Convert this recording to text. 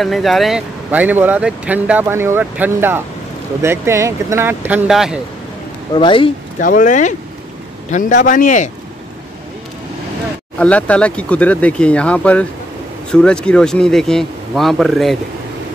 करने जा रहे हैं। भाई ने बोला था ठंडा पानी होगा, ठंडा, तो देखते हैं कितना ठंडा है। और भाई क्या बोल रहे हैं, ठंडा पानी है। अल्लाह ताला की कुदरत देखिए, यहाँ पर सूरज की रोशनी देखें, वहाँ पर रेड।